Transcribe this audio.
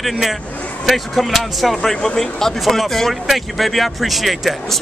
In there. Thanks for coming out and celebrating with me. Happy birthday. For my 40. Thank you, baby. I appreciate that.